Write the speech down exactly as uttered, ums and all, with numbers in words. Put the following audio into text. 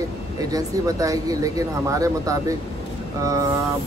Agency बताएगी, लेकिन हमारे मुताबिक।